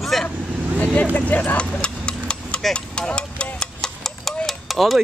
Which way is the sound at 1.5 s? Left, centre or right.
Left.